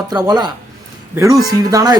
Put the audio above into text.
বলা। ভেড়ু শিরদাঁড়ায়।